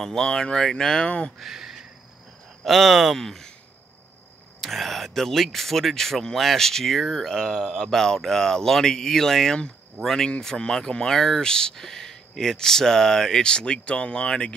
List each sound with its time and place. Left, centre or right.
0.0 s speech: centre
1.0 s speech: left
1.4 s speech: centre
4.6 s speech: centre
7.5 s speech: centre
7.8 s speech: centre